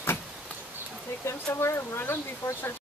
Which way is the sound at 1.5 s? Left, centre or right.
Left.